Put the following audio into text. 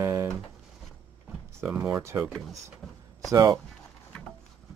Some more tokens. So.